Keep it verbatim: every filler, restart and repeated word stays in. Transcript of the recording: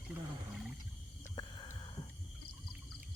Kurang.